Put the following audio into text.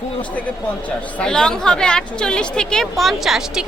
থেকে 50। লং হবে 48 থেকে 50, ঠিক।